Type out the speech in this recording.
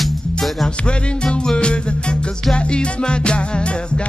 But I'm spreading the word, 'cause Jah is my God. I've got.